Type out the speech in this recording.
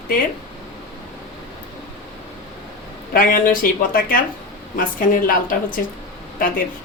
রাঙানো সেই পতাকার মাঝখানের লালটা হচ্ছে তাদের।